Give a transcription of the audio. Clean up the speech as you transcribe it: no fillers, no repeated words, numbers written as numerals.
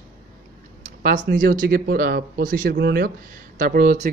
5 নিজে হচ্ছে গিয়ে 25-এর গুণনীয়ক, তারপরে হচ্ছে।